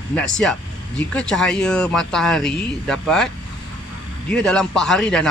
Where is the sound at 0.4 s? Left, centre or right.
Centre.